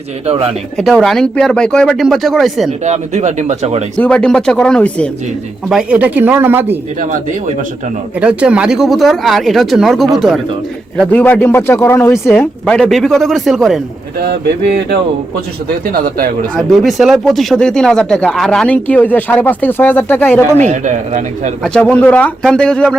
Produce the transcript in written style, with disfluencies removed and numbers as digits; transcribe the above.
যে এটাও রানিং। এটাও রানিং পেয়ার। ভাই, কয়বার ডিম বাচ্চা করাইছেন? এটা আমি দুইবার ডিম বাচ্চা করাইছি। দুইবার ডিম বাচ্চা করানো হয়েছে। জি। ভাই, এটা কি নর না মাদি? এটা মাদি, ওই পাশেরটা নর। এটা হচ্ছে মাদি কবুতর আর এটা হচ্ছে নর কবুতর। কবুতর। এটা দুইবার ডিম বাচ্চা করানো হয়েছে। ভাই, এটা বেবি কত করে সেল করেন? এটা বেবি এটাও 2500 থেকে 3000 টাকা করে। আর বেবি সেল হয় 2500 থেকে 3000 টাকা। আর রানিং কি ওই যে 5.5 থেকে 6000 টাকা এরকমই? হ্যাঁ, এটা রানিং। আচ্ছা বন্ধুরা, এখান থেকে যদি আপনার